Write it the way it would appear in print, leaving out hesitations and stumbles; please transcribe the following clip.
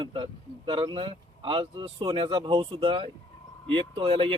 म्हणतात, कारण आज सोन्याचा भाव सुद्धा एक तोळ्याला.